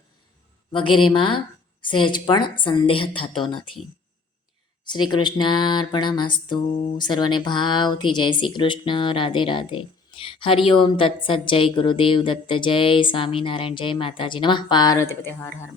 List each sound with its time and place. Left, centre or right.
0.7 s speech: left
4.9 s speech: centre